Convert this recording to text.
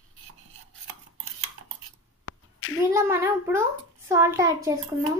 దీనిలో మనం ఇప్పుడు సాల్ట్ యాడ్ చేసుకుందాం.